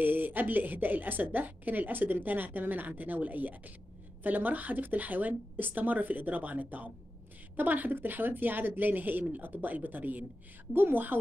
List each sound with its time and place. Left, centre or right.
0.0 s a woman's voice: right